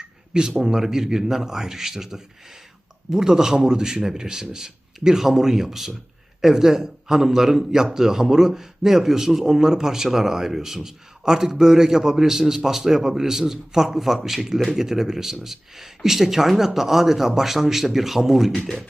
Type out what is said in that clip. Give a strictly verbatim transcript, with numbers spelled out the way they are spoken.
Biz onları birbirinden ayrıştırdık. Burada da hamuru düşünebilirsiniz. Bir hamurun yapısı. Evde hanımların yaptığı hamuru ne yapıyorsunuz? Onları parçalara ayırıyorsunuz. Artık börek yapabilirsiniz, pasta yapabilirsiniz, farklı farklı şekillere getirebilirsiniz. İşte kainat da adeta başlangıçta bir hamur idi.